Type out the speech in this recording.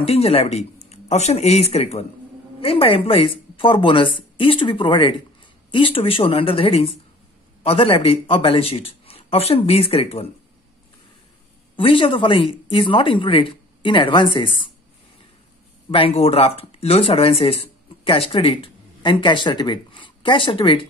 Contingent liability. Option A is correct one. Claim by employees for bonus is to be provided, is to be shown under the headings other liability of balance sheet. Option B is correct one. Which of the following is not included in advances? Bank overdraft, loans advances, cash credit and cash certificate. Cash certificate.